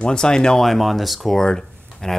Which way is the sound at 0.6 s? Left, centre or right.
Centre.